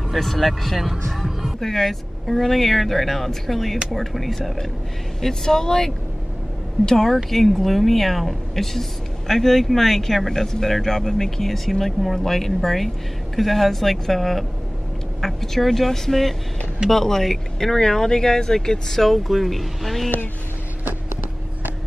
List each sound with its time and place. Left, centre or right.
0.1 s speech: centre
5.2 s speech: centre
18.9 s speech: centre